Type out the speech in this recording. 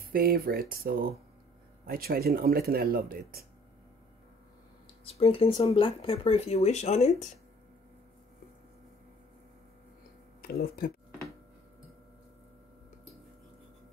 Favorite, so I tried it in omelette and I loved it. Sprinkling some black pepper if you wish on it. I love pepper.